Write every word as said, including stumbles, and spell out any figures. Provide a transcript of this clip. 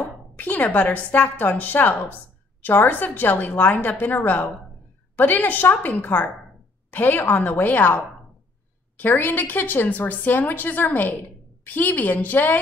Peanut butter stacked on shelves, jars of jelly lined up in a row, but in a shopping cart, pay on the way out. Carry into kitchens where sandwiches are made, P B and J.